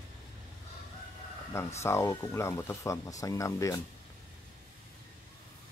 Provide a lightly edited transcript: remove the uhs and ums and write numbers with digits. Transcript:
Đằng sau cũng là một tác phẩm của Sanh Nam Điền.